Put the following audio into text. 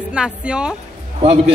Nasyon.